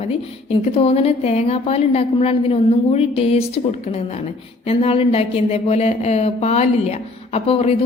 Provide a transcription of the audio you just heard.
മതി. എനിക്ക് തോന്നുന്നത് തേങ്ങാപ്പാൽ ഉണ്ടാക്കുമ്പോഴാണ് ഇതിനൊന്നും കൂടി ടേസ്റ്റ് കൊടുക്കണമെന്നാണ്. ഞാൻ നാളെ ഉണ്ടാക്കി ഇതേപോലെ പാലില്ല, അപ്പോൾ റിതു.